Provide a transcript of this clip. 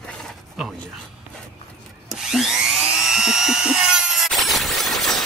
Oh yeah.